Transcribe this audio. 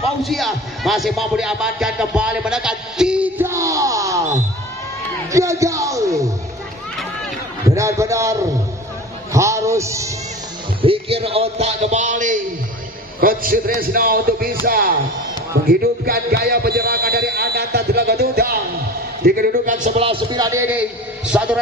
Fauzia masih mampu diamankan kembali, menekan tidak gagal. Benar-benar harus pikir otak kembali Coach Sutresno untuk bisa menghidupkan gaya penyerangan dari Ananta Telaga Tuntang di kedudukan 11-9 ini. Satu.